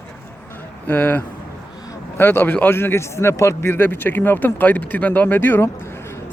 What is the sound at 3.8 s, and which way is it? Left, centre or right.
Speech, left.